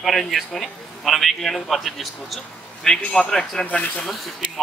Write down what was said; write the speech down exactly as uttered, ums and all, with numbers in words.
Comparison చేసుకొని మన vehicle అనేది పర్చేజ్ చేసుకోవచ్చు. వెహికల్ మాత్రం ఎక్సలెంట్ కండిషన్లో ఫిఫ్టీన్.